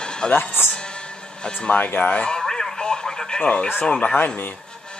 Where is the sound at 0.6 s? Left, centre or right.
Left.